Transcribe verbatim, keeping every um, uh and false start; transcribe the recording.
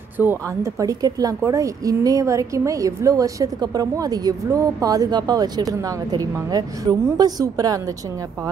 So அந்த படிக்கட்டுலாம் கூட இன்னைய வரைக்குமே எவ்வளோ வருஷத்துக்கு அப்புறமும் அது எவ்வளோ பாதுகாப்பாக வச்சுட்டு இருந்தாங்க தெரியுமாங்க. ரொம்ப சூப்பராக இருந்துச்சுங்க. பா.